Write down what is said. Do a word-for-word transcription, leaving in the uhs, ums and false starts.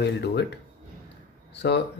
We'll do it. So.